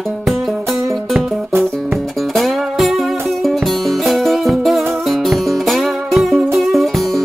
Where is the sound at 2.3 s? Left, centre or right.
Centre.